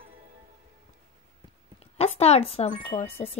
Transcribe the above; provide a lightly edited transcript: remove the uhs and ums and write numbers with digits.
I started some courses.